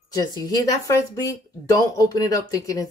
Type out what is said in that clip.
Just you hear that first beep, don't open it up thinking it's